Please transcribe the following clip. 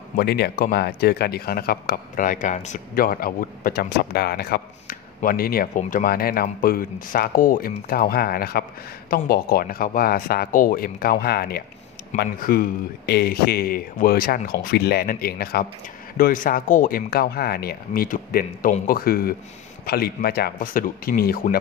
วันนี้เนี่ยก็มาเจอกันอีกครั้งนะครับกับรายการสุดยอดอาวุธประจำสัปดาห์นะครับ วันนี้เนี่ยผมจะมาแนะนำปืน Sako M95 นะครับ ต้องบอกก่อนนะครับว่า Sako M95 เนี่ยมันคือ AK เวอร์ชันของฟินแลนด์นั่นเองนะครับ โดย Sako M95 เนี่ยมีจุดเด่นตรงก็คือผลิตมาจากวัสดุที่มีคุณ